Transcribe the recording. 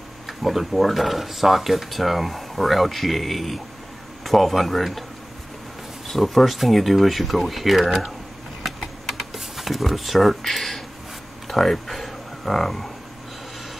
Motherboard, socket, or LGA 1200. So first thing you do is you go here, you go to search, type.